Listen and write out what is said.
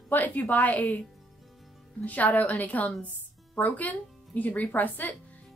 But if you buy a shadow and it comes broken, you can repress it.